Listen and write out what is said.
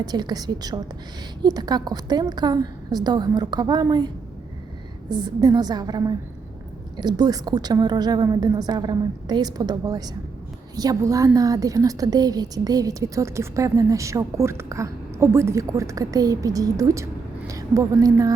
Тільки світшот. І така кофтинка з довгими рукавами, з динозаврами, з блискучими рожевими динозаврами. Та їй сподобалася. Я була на 99,9% впевнена, що обидві куртки Теї підійдуть, бо вони на